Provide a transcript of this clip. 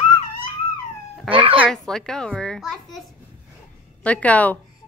All right, Cars, let go over. Watch this. Let go.